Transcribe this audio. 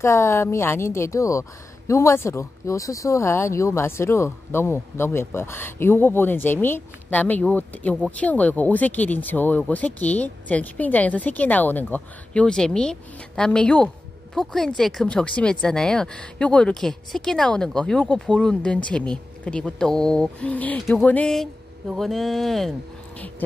감이 아닌데도 요 맛으로, 요 수수한 요 맛으로 너무 너무 예뻐요. 요거 보는 재미. 그다음에 요거 키운 거, 요거 오색기린초 요거 새끼, 제가 키핑장에서 새끼 나오는 거, 요 재미. 그다음에 요 포크엔제 금 적심했잖아요. 요거 이렇게 새끼 나오는 거, 요거 보는 재미. 그리고 또 요거는.